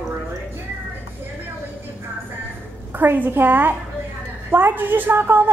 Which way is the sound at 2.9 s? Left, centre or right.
Right.